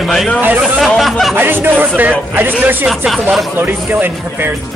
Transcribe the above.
I don't know. I just know her fair. I just know she takes a lot of floating skill and her fair is.